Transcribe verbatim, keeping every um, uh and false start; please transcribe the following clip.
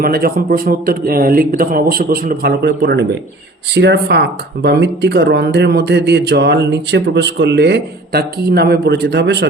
মানে যখন প্রশ্ন উত্তর লিখবে তখন অবশ্যই প্রশ্নটা ভালো করে পড়ে নেবে। শিরার ফাঁক বা মৃত্তিকার রন্ধ্রের মধ্যে দিয়ে জল নিচে প্রবেশ করলে তা কি নামে পরিচিত হবে?